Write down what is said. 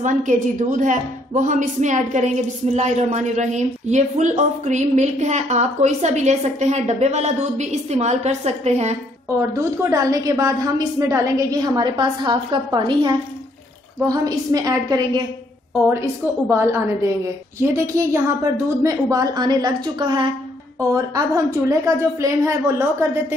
1 kg दूध है वो हम इसमें ऐड करेंगे। बिस्मिल्लाहिर्रहमानिर्रहीम। ये full of cream milk है, आप कोई सा भी ले सकते हैं, डब्बे वाला दूध भी इस्तेमाल कर सकते हैं। और दूध को डालने के बाद हम इसमें डालेंगे, ये हमारे पास हाफ कप पानी है, वो हम इसमें ऐड करेंगे और इसको उबाल आने देंगे। ये देखिए यहाँ पर दूध में उबाल आने लग चुका है और अब हम चूल्हे का जो फ्लेम है वो लो कर देते हैं।